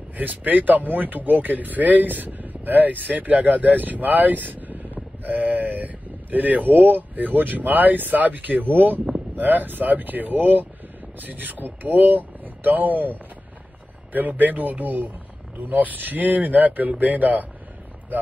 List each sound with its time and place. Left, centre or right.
0.1 s speech: right
14.1 s speech: right